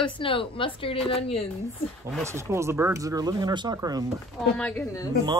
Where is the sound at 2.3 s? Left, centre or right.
Centre.